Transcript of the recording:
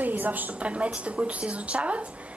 И изобщо предметите, които се изучават.